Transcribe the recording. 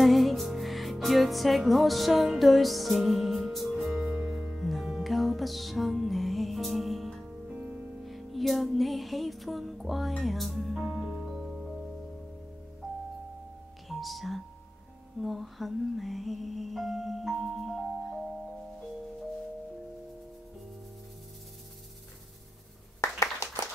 若赤裸相對時，能夠不傷你。若你喜歡怪人，其實我很美。